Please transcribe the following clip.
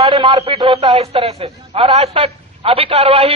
मारपीट होता है इस तरह से, और आज तक अभी कार्रवाई।